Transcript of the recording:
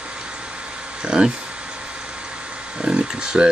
Okay, and you can see